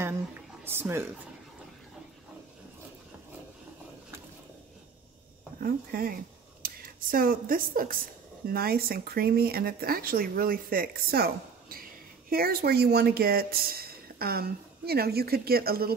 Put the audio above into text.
And smooth. Okay, so this looks nice and creamy, and it's actually really thick. So here's where you want to get, you know, you could get a little